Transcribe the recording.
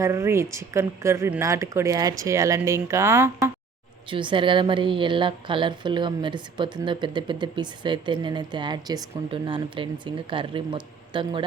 Curry, chicken curry నాటుకోడి add చేయాలండి. ఇంకా చూసారు కదా మరి ఎలా కలర్ఫుల్గా మెరిసిపోతుందో. పెద్ద పెద్ద పీసెస్ అయితే నేనైతే యాడ్ చేసుకుంటున్నాను ఫ్రెండ్స్. ఇంకా కర్రీ మొత్తం కూడా.